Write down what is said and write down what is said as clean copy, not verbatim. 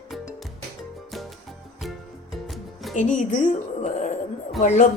ഇനി ഇത് വെള്ളം.